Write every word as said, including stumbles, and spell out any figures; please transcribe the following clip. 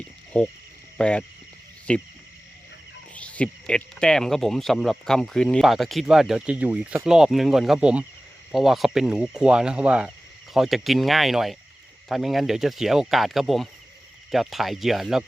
หกแปด สิบ สิบเอ็ดแต้มครับผมสำหรับค่ำคืนนี้ป่าก็คิดว่าเดี๋ยวจะอยู่อีกสักรอบหนึ่งก่อนครับผม เพราะว่าเขาเป็นหนูครัวนะว่าเขาจะกินง่ายหน่อย ถ้าไม่งั้นเดี๋ยวจะเสียโอกาสครับผม จะถ่ายเหยื่อแล้ว